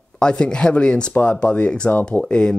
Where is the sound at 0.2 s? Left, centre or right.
Centre.